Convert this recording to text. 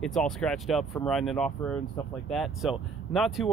It's all scratched up from riding it off-road and stuff like that. So not too